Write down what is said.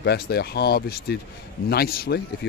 Best. They are harvested nicely. If you